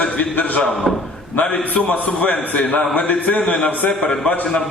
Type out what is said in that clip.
Від державного. Навіть сума субвенції на медицину і на все передбачена в